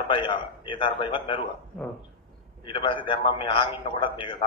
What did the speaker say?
සර්පයි ආවා. ඒ සර්පයිවත් මැරුවා. ඔව්. ඊට පස්සේ දැන් මම මේ අහන් ඉන්නකොටත් මේක.